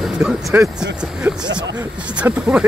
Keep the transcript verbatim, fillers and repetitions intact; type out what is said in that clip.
쟤 진짜, 진짜, 진짜 또라이.